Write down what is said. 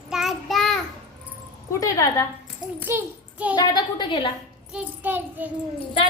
दादा. कुठे दादा? दादा कुठे गेला? दादा.